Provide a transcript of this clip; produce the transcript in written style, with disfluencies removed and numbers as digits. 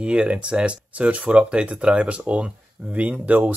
Here it says search for updated drivers on Windows.